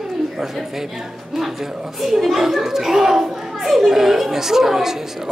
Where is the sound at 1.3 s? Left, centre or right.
Centre.